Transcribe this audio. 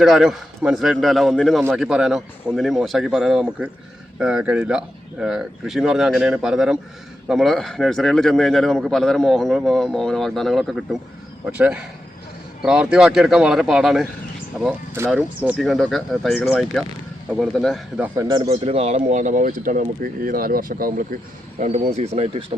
കാര്യം മനസ്സിലായിട്ടുണ്ട്. അല്ല, ഒന്നിനെ നന്നാക്കി പറയാനോ ഒന്നിനെ മോശമാക്കി പറയാനോ നമുക്ക് കഴിയില്ല. കൃഷി എന്ന് പറഞ്ഞാൽ അങ്ങനെയാണ്. പലതരം നമ്മൾ നഴ്സറികളിൽ ചെന്ന് കഴിഞ്ഞാൽ നമുക്ക് പലതരം മോഹങ്ങളും മോഹന വാഗ്ദാനങ്ങളൊക്കെ കിട്ടും. പക്ഷേ പ്രാവർത്തികമാക്കിയെടുക്കാൻ വളരെ പാടാണ്. അപ്പോൾ എല്ലാവരും നോക്കി കണ്ടൊക്കെ തൈകൾ വാങ്ങിക്കുക. അതുപോലെ തന്നെ ഇത് എന്റെ അനുഭവത്തിൽ നാടൻ മൂവാണ്ടമാവ് വെച്ചിട്ടാണ് നമുക്ക് ഈ 4 വർഷമൊക്കെ ആകുമ്പോഴേക്ക് 2-3 സീസണായിട്ട് ഇഷ്ടം.